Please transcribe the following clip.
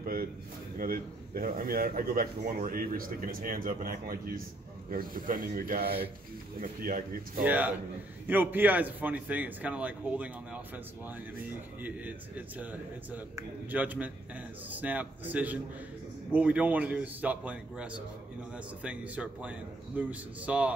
But, you know, I mean, I go back to the one where Avery's sticking his hands up and acting like he's, you know, defending the guy, and the PI gets called. Yeah. I mean, you know, PI is a funny thing. It's kind of like holding on the offensive line. I mean, it's a judgment and it's a snap decision. What we don't want to do is stop playing aggressive. You know, that's the thing. You start playing loose and soft.